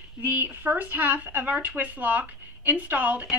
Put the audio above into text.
The first half of our Twistlok installed, and